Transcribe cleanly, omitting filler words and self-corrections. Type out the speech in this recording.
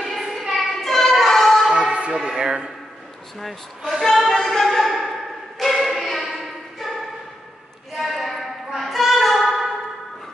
Oh, you feel the air. It's nice. Jump, Billy, jump, jump. Get out of there. Run. Tunnel.